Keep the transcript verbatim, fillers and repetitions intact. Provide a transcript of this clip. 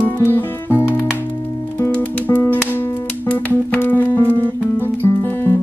(no speech)